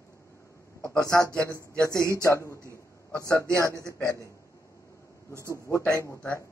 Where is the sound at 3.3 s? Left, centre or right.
Right.